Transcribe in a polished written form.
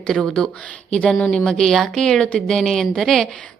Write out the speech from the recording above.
ಇದನ್ನು ನಿಮಗೆ ಯಾಕೆ ಹೇಳುತ್ತಿದ್ದೇನೆ ಎಂದರೆ.